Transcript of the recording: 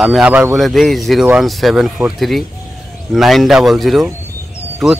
আমি আবার বলে দিই, 017439002।